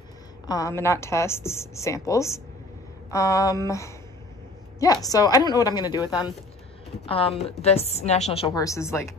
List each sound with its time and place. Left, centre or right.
0.5 s a woman's voice: centre